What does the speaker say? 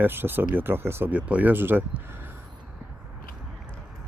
Jeszcze sobie trochę sobie pojeżdżę.